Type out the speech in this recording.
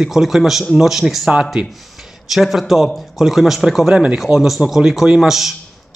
Koliko imaš noćnih sati. Četvrto, koliko imaš prekovremenih, odnosno koliko imaš